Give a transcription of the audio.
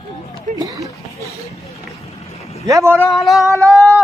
ये बोलो, आलो आलो.